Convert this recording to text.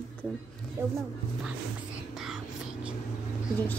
Eu não. Fala que você tá o vídeo. A gente.